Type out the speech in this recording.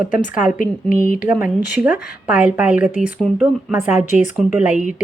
మొత్తం స్కాల్పి నీట్గా మంచిగా పాయలు పాయలుగా తీసుకుంటూ మసాజ్ చేసుకుంటూ లైట్.